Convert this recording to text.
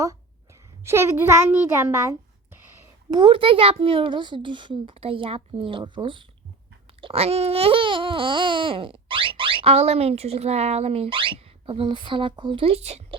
Şu evi düzenleyeceğim ben. Burada yapmıyoruz. Düşün, burada yapmıyoruz. Anne. Ağlamayın çocuklar, ağlamayın. Babanız salak olduğu için.